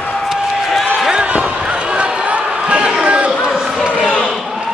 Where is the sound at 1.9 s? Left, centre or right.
Right.